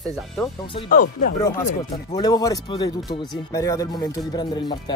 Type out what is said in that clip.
Esatto. Siamo stati Oh, bravo, bro, ascolta, volevo fare esplodere tutto così, ma è arrivato il momento di prendere il martello.